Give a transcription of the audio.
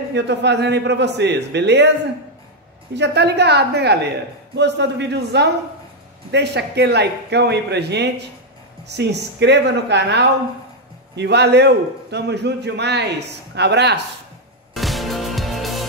Eu tô fazendo aí pra vocês, beleza? E já tá ligado, né, galera? Gostou do videozão? Deixa aquele likeão aí pra gente. Se inscreva no canal. E valeu! Tamo junto demais. Abraço!